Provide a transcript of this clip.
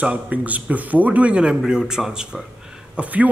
Salpinx before doing an embryo transfer. A few